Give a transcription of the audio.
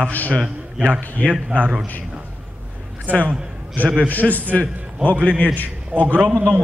Zawsze jak jedna rodzina. Chcę, żeby wszyscy mogli mieć ogromną